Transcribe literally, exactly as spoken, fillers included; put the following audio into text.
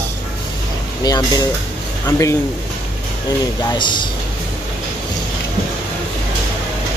Ini ambil ambil ini guys.